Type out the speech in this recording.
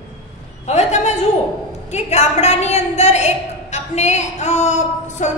હવે તમે જુઓ કે ગામડાની અંદર એક આપણે.